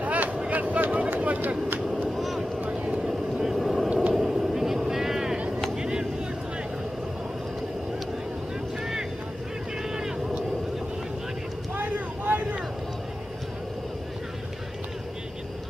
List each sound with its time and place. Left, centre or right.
0.0 s a sound: right
2.1 s vehicle: centre
2.9 s vehicle: centre
11.7 s vehicle: right